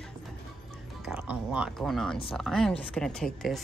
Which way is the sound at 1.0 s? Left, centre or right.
Centre.